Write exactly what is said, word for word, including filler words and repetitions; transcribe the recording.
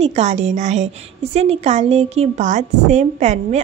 निकाल लेना है। इसे निकालने के बाद सेम पैन में।